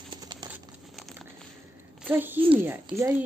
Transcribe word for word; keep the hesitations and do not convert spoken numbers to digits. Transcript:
Це хімія, я її.